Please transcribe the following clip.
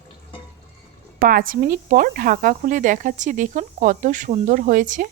5 minute পর ঢাকা খুলে দেখাচ্ছি, দেখুন কত সুন্দর হয়েছে।